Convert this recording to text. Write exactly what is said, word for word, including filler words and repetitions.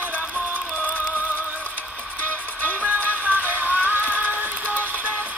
El amor. Tú me vas a dejar, yo sé.